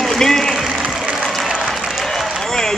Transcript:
Mia. All right.